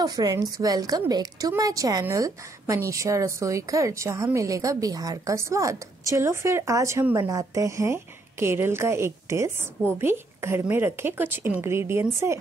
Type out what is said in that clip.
Friends, welcome back to my channel Manisha Rasoi Ghar, जहां मिलेगा बिहार का स्वाद। चलो फिर आज हम बनाते हैं केरल का एक डिश, वो भी घर में रखे कुछ इंग्रेडिएंट्स से।